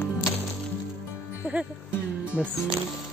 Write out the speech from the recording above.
बस।